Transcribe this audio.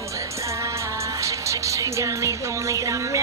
시간이 돈이라면.